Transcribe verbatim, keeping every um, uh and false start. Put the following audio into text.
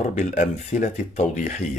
بالأمثلة التوضيحية.